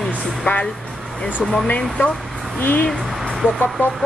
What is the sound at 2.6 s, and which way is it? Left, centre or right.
Speech, left.